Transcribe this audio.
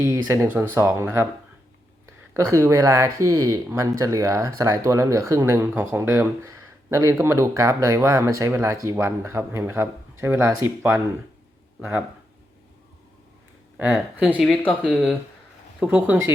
เศษ1ส่วน2นะครับ ก็คือเวลาที่มันจะเหลือสลายตัวแล้วเหลือครึ่งหนึ่งของของเดิม นักเรียนก็มาดูกราฟเลยว่ามันใช้เวลากี่วันนะครับ เห็นไหมครับ ใช้เวลา 10 วันนะครับครึ่งชีวิตก็คือทุกๆครึ่งชี